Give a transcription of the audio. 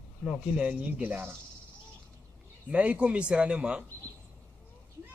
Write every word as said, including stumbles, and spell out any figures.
Non, Kinɛ, nin gɛlɛyara. Mais i komi i sera ne ma.